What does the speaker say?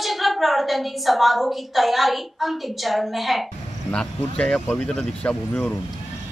चक्र प्रवर्तन दिन समारोह की तैयारी अंतिम चरण में है। नागपूरच्या या पवित्र दीक्षाभूमीवरून.